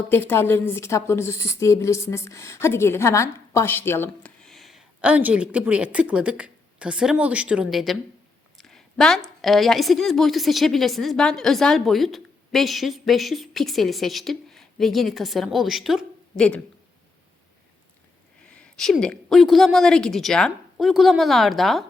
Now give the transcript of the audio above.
Defterlerinizi, kitaplarınızı süsleyebilirsiniz. Hadi gelin hemen başlayalım. Öncelikle buraya tıkladık. Tasarım oluşturun dedim. Ben yani istediğiniz boyutu seçebilirsiniz. Ben özel boyut 500 500 pikseli seçtim ve yeni tasarım oluştur dedim. Şimdi uygulamalara gideceğim. Uygulamalarda